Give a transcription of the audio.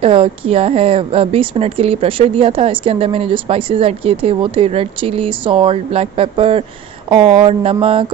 किया है, 20 मिनट के लिए प्रेशर दिया था। इसके अंदर मैंने जो स्पाइसेस ऐड किए थे वो थे red chilli, salt, black pepper और नमक।